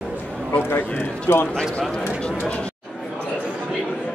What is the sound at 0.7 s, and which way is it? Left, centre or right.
Speech, left.